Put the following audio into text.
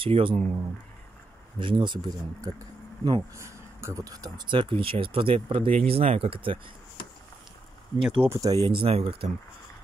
Серьезному женился бы там, как, ну, как вот там в церкви венчаются. Правда, я не знаю, как это, нет опыта, я не знаю, как там.